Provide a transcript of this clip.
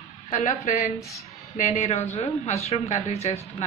Hello friends, నేను ఈరోజు mushroom curry చేస్తున్నాను.